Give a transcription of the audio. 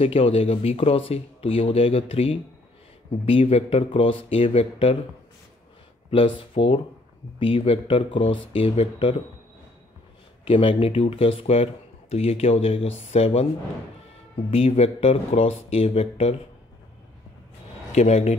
क्या हो जाएगा? बी क्रॉस ए, तो ये हो जाएगा 3 b vector cross a vector plus 4 b vector cross a vector के मैग्नीट्यूड का स्क्वायर, तो ये क्या हो जाएगा? 7 b vector cross a vector के मैग्नीट्यूड।